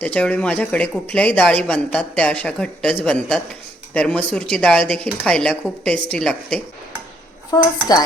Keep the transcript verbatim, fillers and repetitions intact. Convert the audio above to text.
त्याच्यामुळे माझ्याकडे कुठल्याही डाळी बनतात त्या अशा घट्टच बनतात. तर मसूरची डाळ देखील खायला खूप टेस्टी लागते. First time.